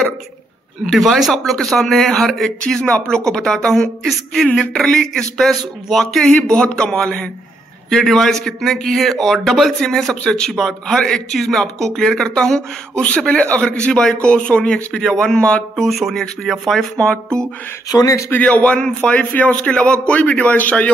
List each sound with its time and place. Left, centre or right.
0.9 s a man's voice: centre
6.2 s a man's voice: centre
15.7 s speech: centre
16.9 s a man's voice: centre
17.9 s a man's voice: left
18.3 s a man's voice: left